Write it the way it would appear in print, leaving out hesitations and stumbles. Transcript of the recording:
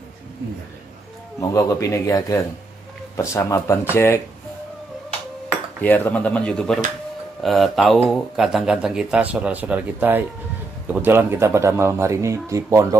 Monggo kopi Ki Ageng bersama Bang Jack, biar teman-teman YouTuber tahu kadang-kadang kita, saudara-saudara kita. Kebetulan kita pada malam hari ini di Pondok.